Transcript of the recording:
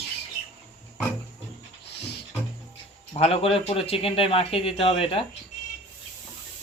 ভালো করে পুরো চিকেনটাই মাখিয়ে দিতে হবে এটা।